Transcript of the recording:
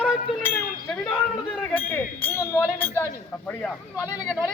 உன் செவிடால் கேட்டு. இன்னும் நுழையில சாமி. அப்படியா? நுழையிலுங்க.